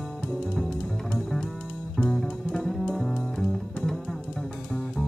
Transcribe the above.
(no speech)